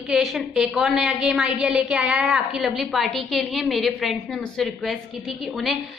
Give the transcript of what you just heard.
Creation एक और नया गेम आइडिया लेके आया है आपकी लवली पार्टी के लिए। मेरे फ्रेंड्स ने मुझसे रिक्वेस्ट की थी कि उन्हें